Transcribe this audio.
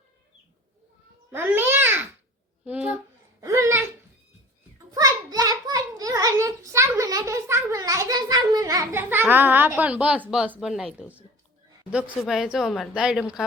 Mummy. મને ફોડ દે, ફોડ દે અને શાક બનાવી દે, શાક બનાવી દે, શાક બનાવી દે, શાક. હા, પણ બસ બસ, બનાવી દઉં છું. દક્ષુભાઈ જો અમારે દાડમ ખાવા.